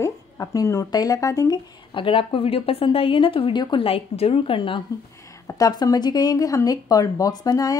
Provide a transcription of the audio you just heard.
अपनी note tie लगा देंगे। अगर आपको वीडियो पसंद आई है ना तो वीडियो को लाइक ज़रूर करना। तो आप समझ ही गए होंगे हमने एक पर्ल बॉक्स बनाया।